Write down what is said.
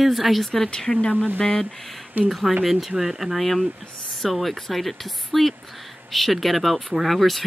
I just gotta turn down my bed and climb into it, and I am so excited to sleep. Should get about 4 hours.